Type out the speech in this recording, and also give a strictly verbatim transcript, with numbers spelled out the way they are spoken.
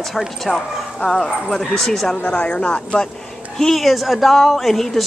It's hard to tell uh, whether he sees out of that eye or not. But he is a doll, and he deserves.